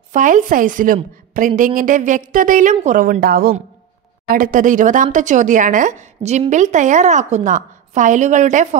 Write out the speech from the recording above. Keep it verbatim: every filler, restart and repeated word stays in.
File സൈസിലും പ്രിന്റിങ്ങിന്റെ വ്യക്തതയിലും കുറവുണ്ടാവും. അടുത്തത് ഇരുപതാമത്തെ ചോദ്യമാണ്. ജിമ്പിൽ തയ്യാറാക്കുന്ന ഫയലുകളുടെ.